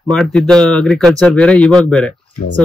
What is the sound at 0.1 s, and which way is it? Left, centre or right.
Speech, centre.